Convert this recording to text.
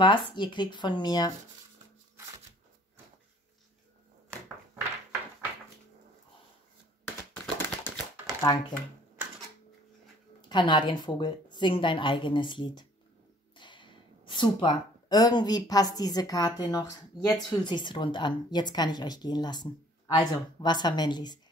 Was? Ihr kriegt von mir Danke. Kanarienvogel, sing dein eigenes Lied. Super. Irgendwie passt diese Karte noch. Jetzt fühlt sich's rund an. Jetzt kann ich euch gehen lassen. Also, Wassermännlis.